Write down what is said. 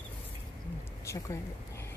めっちゃかゆい。